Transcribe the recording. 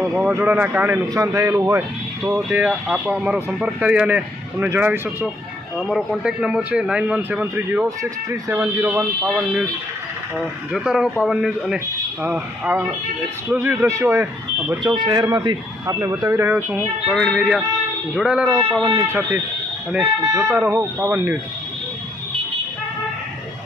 વાવાઝોડાના કારણે નુકસાન થયેલું હોય તો તે આપ અમારો સંપર્ક કરી અને અમને જણાવી શકશો. અમારો કોન્ટેક્ટ નંબર છે 9173063701. પાવન ન્યૂઝ જોતા રહો, પાવન ન્યૂઝ. અને આ એક્સક્લુઝિવ દ્રશ્યો એ ભચાઉ શહેરમાંથી આપને બતાવી રહ્યો છું હું પ્રવીણ મેરિયા. જોડાયેલા રહો પાવન ન્યૂઝ સાથે અને જોતા રહો પાવન ન્યૂઝ.